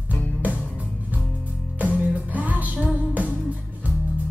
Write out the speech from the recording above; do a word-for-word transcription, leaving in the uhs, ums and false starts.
Give me the passion.